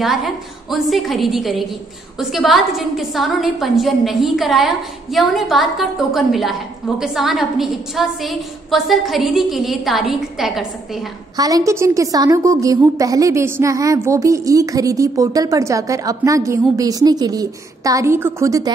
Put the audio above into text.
है उनसे खरीदी करेगी। उसके बाद जिन किसानों ने पंजीयन नहीं कराया या उन्हें बाद का टोकन मिला है, वो किसान अपनी इच्छा से फसल खरीदी के लिए तारीख तय कर सकते हैं। हालांकि जिन किसानों को गेहूं पहले बेचना है वो भी ई खरीदी पोर्टल पर जाकर अपना गेहूं बेचने के लिए तारीख खुद तय।